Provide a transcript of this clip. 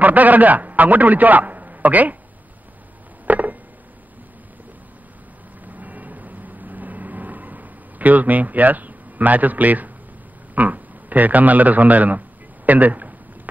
പുറത്തേക്ക് ഇറങ്ങുക, അങ്ങോട്ട് വിളിച്ചോളാം. Okay. Excuse me. Yes. Matches please. കേൾക്കാൻ നല്ല രസമുണ്ടായിരുന്നു. എന്ത്?